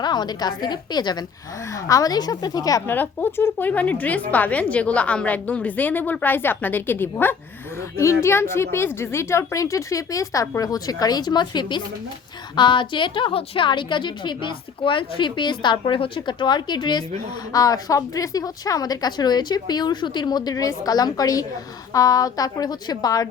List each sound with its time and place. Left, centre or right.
0.0 s a woman's voice: left
1.7 s speech: left
2.8 s a woman's voice: left
7.8 s a woman's voice: left
12.5 s a woman's voice: left
17.5 s speech: left